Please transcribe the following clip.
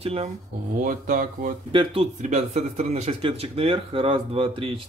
Вот так вот. Теперь тут, ребята, с этой стороны 6 клеточек наверх. Раз, два, три,